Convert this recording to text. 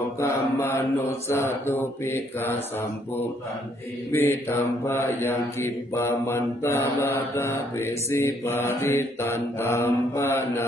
Rogāmanussadubbhikkhasambhūtaṃ tividhaṃ bhayaṃ khippamantaradhāpesi parittaṃ taṃ bhaṇāma